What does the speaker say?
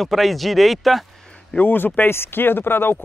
Para a direita, eu uso o pé esquerdo para dar o